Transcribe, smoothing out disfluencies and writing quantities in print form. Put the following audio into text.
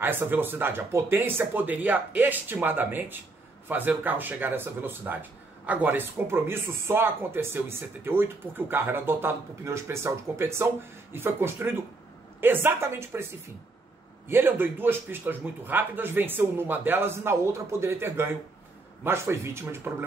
A essa velocidade. A potência poderia, estimadamente, fazer o carro chegar a essa velocidade. Agora, esse compromisso só aconteceu em 78 porque o carro era dotado por pneu especial de competição e foi construído exatamente para esse fim. E ele andou em duas pistas muito rápidas, venceu numa delas e na outra poderia ter ganho, mas foi vítima de problemas.